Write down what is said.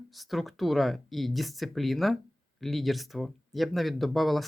Структура і дисципліна, лідерство. Я б навіть додала.